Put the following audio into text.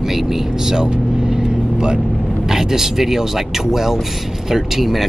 Made me. So, but this video is like 12, 13 minutes.